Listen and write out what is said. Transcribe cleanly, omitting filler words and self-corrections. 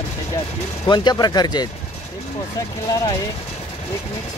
त्याच्यातील. कोणत्या प्रकारचे आहेत? एक कोसा खिलार आहे, एक मिक्स.